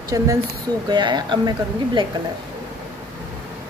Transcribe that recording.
चंदन सूख गया है, अब मैं करूँगी ब्लैक कलर।